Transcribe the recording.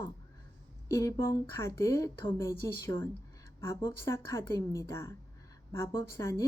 1번 카드 The Magician, 마법사 카드입니다. 마법사는